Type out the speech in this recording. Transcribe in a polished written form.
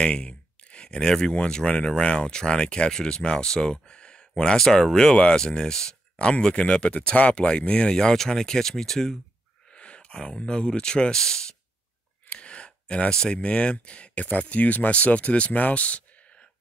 And everyone's running around trying to capture this mouse. So when I started realizing this, I'm looking up at the top like, man, are y'all trying to catch me too? I don't know who to trust. And I say, man, if I fuse myself to this mouse,